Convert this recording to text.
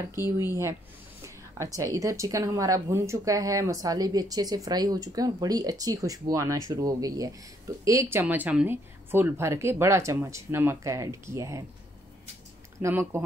की हुई है। अच्छा, इधर चिकन हमारा भुन चुका है, मसाले भी अच्छे से फ्राई हो चुके हैं और बड़ी अच्छी खुशबू आना शुरू हो गई है। तो एक चम्मच हमने फुल भर के बड़ा चम्मच नमक का ऐड किया है। नमक को।